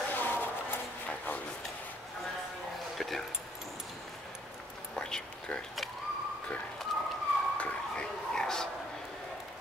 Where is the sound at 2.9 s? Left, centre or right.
Centre.